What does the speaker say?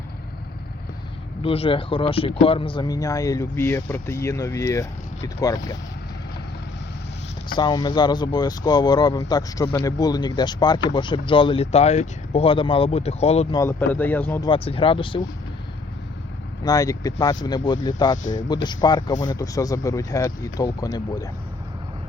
Дуже хороший корм, заміняє любі протеїнові підкормки. Так само ми зараз обов'язково робимо так, щоб не було ніде шпарки, бо ще бджоли літають. Погода мала бути холодно, але передає знову 20 градусів. Навіть як 15 вони будуть літати. Буде шпарка, вони то все заберуть геть і толку не буде.